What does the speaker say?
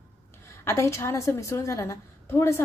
आता हे छान असं मिसळून झालं ना, थोडंसं.